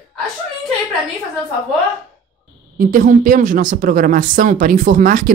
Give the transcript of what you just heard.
Acha o link aí pra mim, fazendo favor. Interrompemos nossa programação para informar que